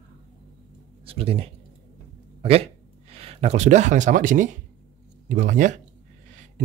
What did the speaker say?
Seperti ini. Oke. Nah, kalau sudah, hal yang sama di sini, di bawahnya.